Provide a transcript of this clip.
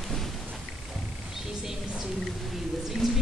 She seems to be listening to me.